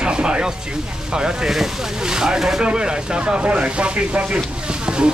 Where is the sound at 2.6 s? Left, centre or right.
Right.